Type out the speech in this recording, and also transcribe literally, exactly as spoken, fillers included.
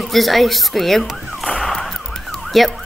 This ice cream. Yep.